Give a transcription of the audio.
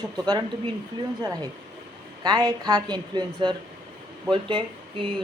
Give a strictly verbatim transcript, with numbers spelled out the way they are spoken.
शकतो, कारण तुम्ही इन्फ्लुएन्सर आहेत. काय खाक इन्फ्लुएन्सर बोलतोय की.